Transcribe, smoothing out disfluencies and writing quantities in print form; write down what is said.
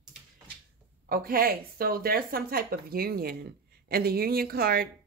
Okay, so there's some type of union. And the union card